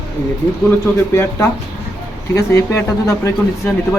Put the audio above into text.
এই যে ডিপগুলো চোখের পেয়ারটা, ঠিক আছে। এই পেয়ারটা যদি আপনারা কেউ নিতে চান নিতে পারেন।